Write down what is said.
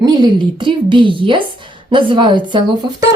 мл, BS, називаються Love After.